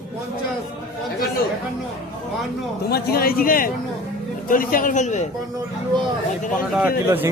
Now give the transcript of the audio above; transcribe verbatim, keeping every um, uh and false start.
পঞ্চাশ, পঞ্চাশ, একান্ন, বাহান্ন। তোমার চিকেন এই চিকেন চল্লিশ টাকা করে ফেলবে। তিপ্পান্ন, লিলুয়া। তিপ্পান্ন টাকা কিলো।